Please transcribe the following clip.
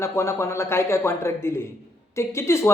कोणाकोणाला काय काय कॉन्ट्रॅक्ट दिले, ते किती.